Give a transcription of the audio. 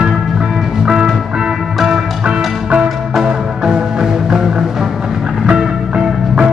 (no speech)